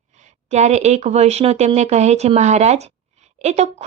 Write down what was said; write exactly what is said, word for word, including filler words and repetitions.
ત્યારે એક વૈષ્ણવ તેમને કહે છે, મહારાજ, એ તો.